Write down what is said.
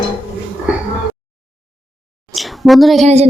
বন্ধুরা, এখানে যে